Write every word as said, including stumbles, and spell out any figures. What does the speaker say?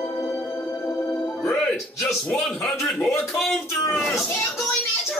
Great! Just one hundred more comb-throughs! Okay, I'm going natural.